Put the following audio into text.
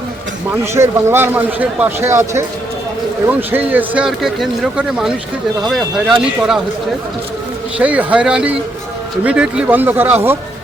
মানুষের, বাংলার মানুষের পাশে আছে এবং সেই এসআইআরকে কেন্দ্র করে মানুষকে যেভাবে হয়রানি করা হচ্ছে, সেই হয়রানি ইমিডিয়েটলি বন্ধ করা হোক।